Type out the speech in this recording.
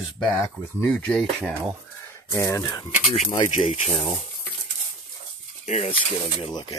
Is back with new J channel, and here's my J channel. Here, let's get a good look at